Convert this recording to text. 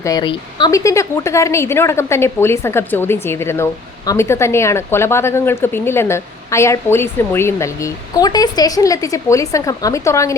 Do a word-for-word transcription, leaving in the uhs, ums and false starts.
കയറി. അമിത്തിന്റെ കൂട്ടുകാരനെ ഇതിനോടകം തന്നെ പോലീസ് സംഘം ചോദ്യം ചെയ്തിരുന്നു. അമിത് തന്നെയാണ് കൊലപാതകങ്ങൾക്ക് പിന്നിലെന്ന് അയാൾ പോലീസിന് മൊഴിയും നൽകി. കോട്ടയം സ്റ്റേഷനിലെത്തിച്ച് പോലീസ് സംഘം അമിത് ഒറാങ്ങിനെ.